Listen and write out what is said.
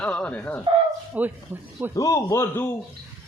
Anai, ha. Ui, ui, ui. Dung, bơr dung.